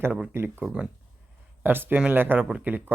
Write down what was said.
লেখার উপর ক্লিক করবেন। অ্যাডস পেমেন্ট লেখার উপর ক্লিক।